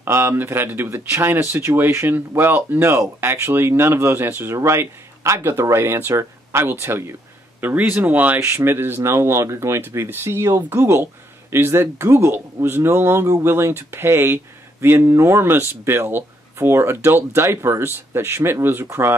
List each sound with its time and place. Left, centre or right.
0.0 s speech: right